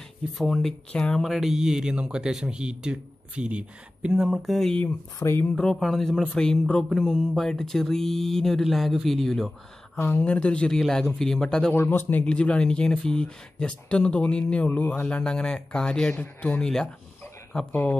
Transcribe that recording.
ഈ ഫോണിന്റെ ക്യാമറയുടെ ഈ ഏരിയ നമുക്ക് അത്യാവശ്യം ഹീറ്റ് ഫീൽ ചെയ്യും. പിന്നെ നമുക്ക് ഈ ഫ്രെയിം ഡ്രോപ്പ് ആണെന്ന് വെച്ചാൽ നമ്മൾ ഫ്രെയിം ഡ്രോപ്പിന് മുമ്പായിട്ട് ചെറിയൊരു ലാഗ് ഫീൽ ചെയ്യുമല്ലോ, അങ്ങനത്തെ ഒരു ചെറിയ ലാഗും ഫീൽ ചെയ്യും. ബട്ട് അത് ഓൾമോസ്റ്റ് നെഗ്ലിജിബിൾ ആണ്. എനിക്കങ്ങനെ ജസ്റ്റ് ഒന്ന് തോന്നിയേ ഉള്ളൂ, അല്ലാണ്ട് അങ്ങനെ കാര്യമായിട്ട് തോന്നിയില്ല. അപ്പോൾ.